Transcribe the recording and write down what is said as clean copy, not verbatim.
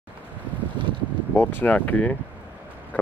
Boczniaki.